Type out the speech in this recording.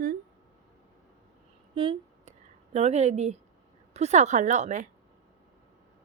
หืม ร้องเพลงอะไรดี ผู้สาวขาเลาะไหม?